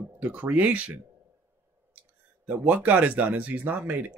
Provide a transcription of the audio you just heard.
the creation. That what God has done is he's not made